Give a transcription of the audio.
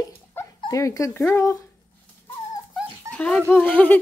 Very good girl. Hi, Bullet.